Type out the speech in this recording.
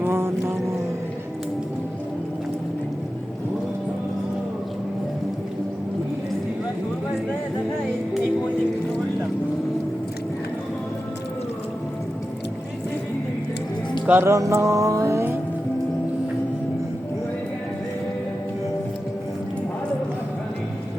কারণ নয়।